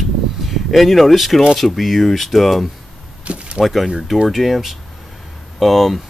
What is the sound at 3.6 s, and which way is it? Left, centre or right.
Speech, centre.